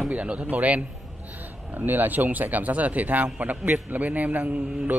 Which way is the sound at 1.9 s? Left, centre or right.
Right.